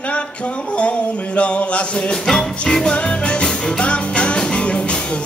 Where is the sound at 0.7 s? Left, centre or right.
Left.